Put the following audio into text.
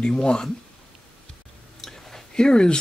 Here is